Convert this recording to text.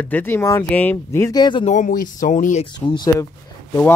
Digimon game. These games are normally Sony exclusive. The